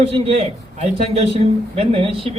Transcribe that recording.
혁신계획 알찬 결실 맺는